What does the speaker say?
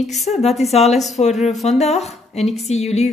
Dat is alles voor vandaag en ik zie jullie.